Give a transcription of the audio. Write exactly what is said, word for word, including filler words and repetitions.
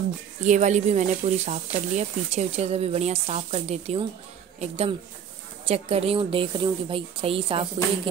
ये वाली भी मैंने पूरी साफ़ कर ली है, पीछे पीछे से भी बढ़िया साफ़ कर देती हूँ। एकदम चेक कर रही हूँ, देख रही हूँ कि भाई सही साफ़ हुई है।